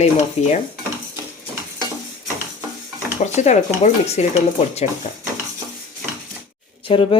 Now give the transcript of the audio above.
Flame off ചെയ്യാം. കുറച്ച് തണുക്കുമ്പോൾ മിക്സിയിലിട്ടൊന്ന് പൊടിച്ചെടുക്കാം. ചെറുപയർ.